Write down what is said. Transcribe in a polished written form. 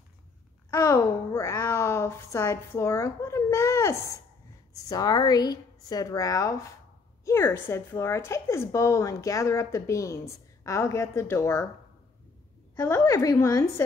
Oh, Ralph, sighed Flora, what a mess. Sorry, said Ralph. Here, said Flora, take this bowl and gather up the beans. I'll get the door. Hello, everyone, said